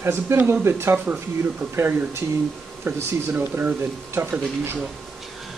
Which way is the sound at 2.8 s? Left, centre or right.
Right.